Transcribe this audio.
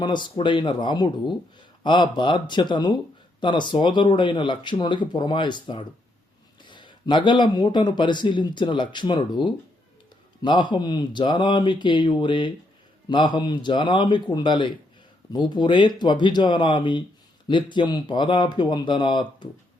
మనస్కుడైన రాముడు ఆ బాధ్యతను తన సోదరుడైన లక్ష్మణుడికి పురమాయిస్తాడు. నగల మూటను పరిశీలించిన లక్ష్మణుడు, నాహం జానామి కేయూరే నాహం జానామి కుండలే నూపురే త్వభిజానామి నిత్యం పాదాభివందనాత్.